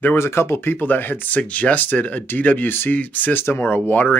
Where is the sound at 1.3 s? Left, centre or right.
Left.